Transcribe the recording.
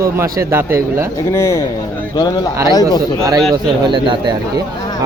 মাসে দাঁতে এগুলা? এখানে ধরেন হলো 2.5 বছর। 2.5 বছর হলে দাঁতে আর কি।